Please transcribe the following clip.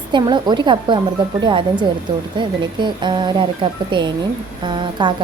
നമ്മൾ 1 കപ്പ് അമൃതപ്പൊടി ആദ്യം ചേർത്ത് കൊടുത്ത് ഇതിലേക്ക് ഒരു അര കപ്പ് തേങ്ങയും കാ.